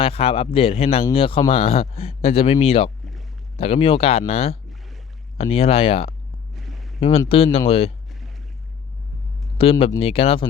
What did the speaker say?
Minecraft อัปเดตให้นางเงือกเข้ามา น่าจะไม่มีหรอก แต่ก็มีโอกาสนะ อันนี้อะไรอ่ะ นี่มันตื้นจังเลย ตื้นแบบนี้ก็น่าสน